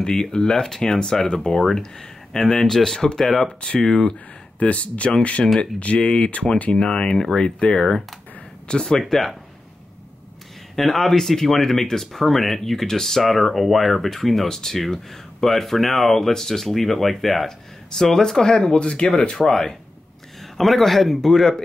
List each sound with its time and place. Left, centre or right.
0.0 s speech: centre
4.6 s speech: left
6.7 s speech: centre
9.1 s speech: centre
10.8 s speech: centre